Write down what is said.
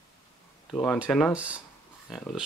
Dual antennas, and we'll just